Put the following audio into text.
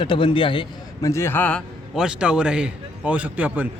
तटबंदी आहे, म्हणजे हा वॉच टावर आहे, पाहू शकतो आपण.